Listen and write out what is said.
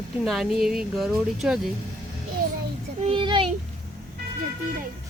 નાની એવી ગરોળી ચો જઈ? એ રહી, જતી રહી, જતી રહી.